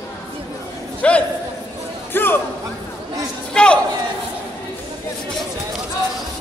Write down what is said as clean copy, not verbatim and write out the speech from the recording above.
큐! Go!